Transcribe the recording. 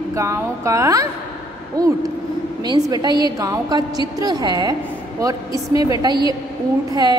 गांव का ऊँट। मीन्स बेटा ये गांव का चित्र है और इसमें बेटा ये ऊँट है।